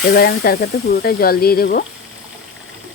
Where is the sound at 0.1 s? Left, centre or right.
Left.